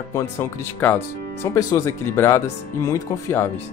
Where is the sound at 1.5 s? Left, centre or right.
Centre.